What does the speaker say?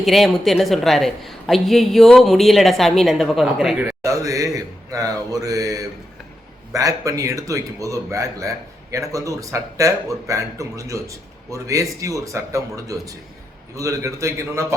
முத்து என்ன சொல்றாரு? ஐயையோ முடியலடா சாமி, நான் இந்த பக்கம் வந்துக்கிறேன். அதாவது ஒரு பேக் பண்ணி எடுத்து வைக்கும்போது ஒரு பேக்ல எனக்கு வந்து ஒரு சட்டை ஒரு பேண்ட்டு முடிஞ்சு வச்சு, ஒரு வேஷ்டி ஒரு சட்டை முடிஞ்சு வச்சு. இவங்களுக்கு எடுத்து வைக்கணும்னா.